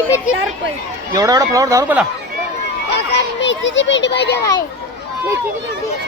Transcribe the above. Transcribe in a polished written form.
10 रुपये. एवढा एवढा फ्लावर 10 रुपयाला. काका, मेथीची भेंडी पाहिजे काय? मेथीची भेंडी.